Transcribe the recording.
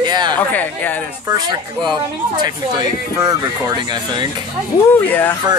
Yeah. Okay, yeah, it is. First, well, technically, third recording, I think. Woo, yeah.